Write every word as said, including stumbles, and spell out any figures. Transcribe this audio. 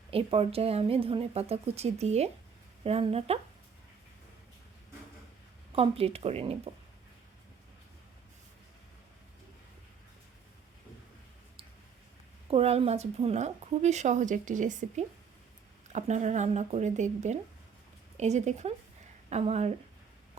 এই পর্যায়ে আমি ধনে পাতা কুচি দিয়ে রান্নাটা কমপ্লিট করে নিব। কোরাল মাছ ভুনা খুবই সহজ একটি রেসিপি, আপনারা রান্না করে দেখবেন। এই যে দেখুন আমার।